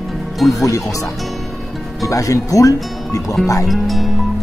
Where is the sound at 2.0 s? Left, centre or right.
Left.